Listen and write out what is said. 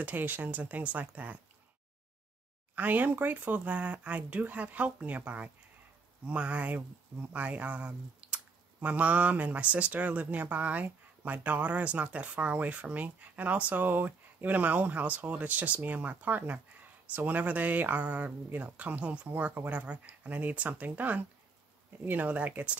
Visitations and things like that. I am grateful that I do have help nearby. My mom and my sister live nearby. My daughter is not that far away from me. And also, even in my own household, it's just me and my partner. So whenever they are, come home from work or whatever, and I need something done, that gets